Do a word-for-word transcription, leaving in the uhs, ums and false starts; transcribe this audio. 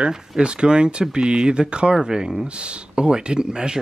Is going to be the carvings. Oh, I didn't measure.